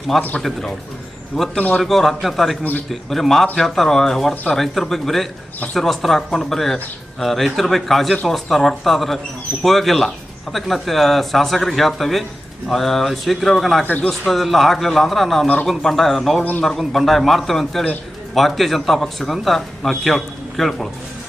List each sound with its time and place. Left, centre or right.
0.3 s speech: centre
13.8 s a man's voice: left
14.1 s speech: centre
16.4 s a man's voice: left
16.6 s speech: centre